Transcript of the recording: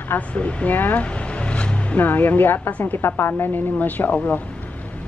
Aslinya. Nah, yang di atas yang kita panen ini, Masya Allah.